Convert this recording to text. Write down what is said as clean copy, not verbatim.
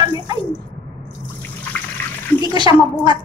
Ay, hindi ko siya mabuhat.